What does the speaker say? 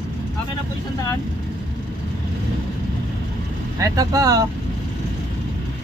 Akin na po 100. Ito po.